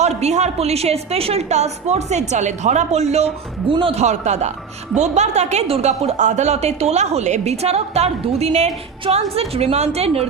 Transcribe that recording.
বিহার পুলিশের special task ফোর্সের জালে ধরা পড়ল গুণধর দাদা। বুধবার তাকে দুর্গাপুর আদালতে তোলা হলে বিচারক তার দুদিনের ট্রানজিট রিমান্ডের।